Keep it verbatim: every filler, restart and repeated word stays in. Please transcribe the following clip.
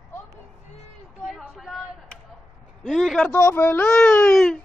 Oh, wie süß, Deutschland. I Kartoffel!